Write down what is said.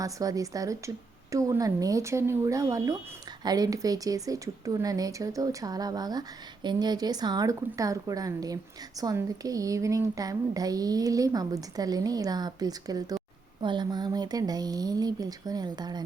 ఆస్వాదిస్తారు. చుట్టూ ఉన్న నేచర్ని కూడా వాళ్ళు ఐడెంటిఫై చేసి చుట్టూ ఉన్న నేచర్తో చాలా బాగా ఎంజాయ్ చేసి ఆడుకుంటారు కూడా అండి. సో అందుకే evening time daily మా బుజ్జి తల్లిని ఇలా పిలుచుకెళ్తూ, వాళ్ళ మామ అయితే డైలీ పిలుచుకొని వెళ్తాడండి.